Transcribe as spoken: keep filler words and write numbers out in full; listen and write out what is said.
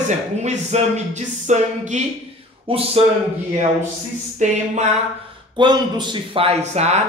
Exemplo, um exame de sangue, o sangue é o sistema. Quando se faz a